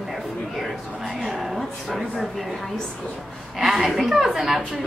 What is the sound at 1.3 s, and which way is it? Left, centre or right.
Speech, centre.